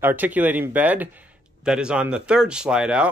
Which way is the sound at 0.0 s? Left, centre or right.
Centre.